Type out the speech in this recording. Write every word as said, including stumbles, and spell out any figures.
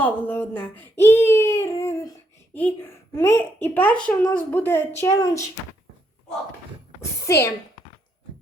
Одне. І, і, ми, і перше у нас буде челендж сім.